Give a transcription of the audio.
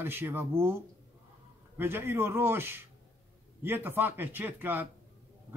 Laleşê ve bû. Vêca îro roj yê tifaqê çê dikat.